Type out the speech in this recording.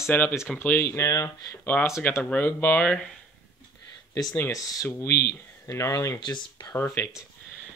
Setup is complete now. Oh, I also got the Rogue bar. This thing is sweet. The knurling just perfect.